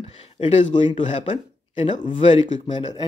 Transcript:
It is going to happen in a very quick manner.